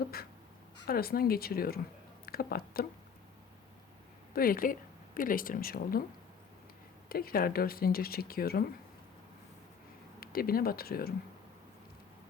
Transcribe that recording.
Arasından geçiriyorum. Kapattım. Böylelikle birleştirmiş oldum. Tekrar 4 zincir çekiyorum. Dibine batırıyorum.